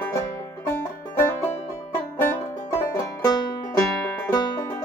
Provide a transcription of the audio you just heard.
(no speech)